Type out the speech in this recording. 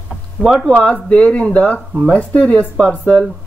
What was there in the mysterious parcel?